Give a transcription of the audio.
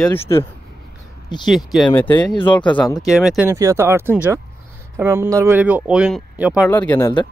Düştü. 2 GMT'yi zor kazandık. GMT'nin fiyatı artınca hemen bunlar böyle bir oyun yaparlar genelde.